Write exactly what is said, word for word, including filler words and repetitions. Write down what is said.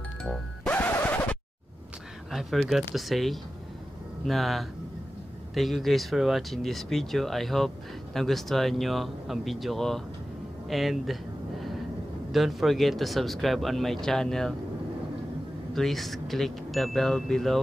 I forgot to say na thank you guys for watching this video. I hope nagustuhan nyo ang video ko. And don't forget to subscribe on my channel. Please click the bell below.